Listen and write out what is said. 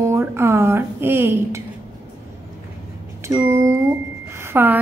4 are 8. 2, 5.